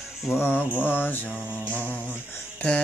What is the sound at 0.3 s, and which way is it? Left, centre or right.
Music, left.